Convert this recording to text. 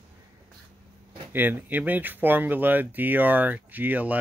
In Image Formula DR G11.